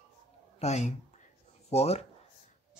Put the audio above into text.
Time for.